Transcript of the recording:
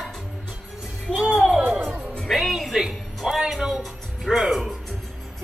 Whoa! Amazing! Final throw.